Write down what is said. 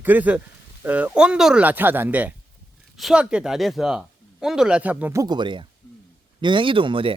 그래서 온도를 낮춰도 안 돼. 수확 때 다 돼서 온도를 낮춰보면 붓고버려요. 영양 이동을 못 해.